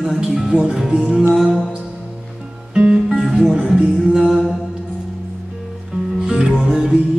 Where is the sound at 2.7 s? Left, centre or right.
Centre.